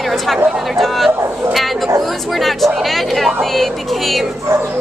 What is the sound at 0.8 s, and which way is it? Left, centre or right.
Speech, centre.